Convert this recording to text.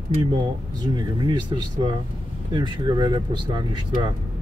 Mimo zunanjega ministrstva, nemškega veleposlaništva.